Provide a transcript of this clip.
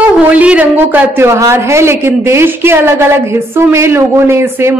होली रंगों का त्योहार है, लेकिन देश के अलग अलग हिस्सों में लोगों ने इसे